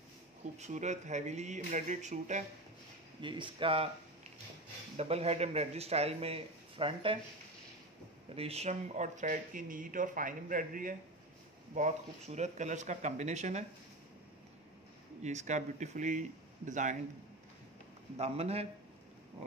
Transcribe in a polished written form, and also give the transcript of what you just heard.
खूबसूरत heavily embroidered suit है। ये इसका double head embroidery style में फ्रंट है। रेशम और थ्रेड की नीट और फाइन एम्ब्रॉयडरी है। बहुत खूबसूरत कलर्स का कॉम्बिनेशन है। ये इसका ब्यूटीफुली डिज़ाइंड दामन है।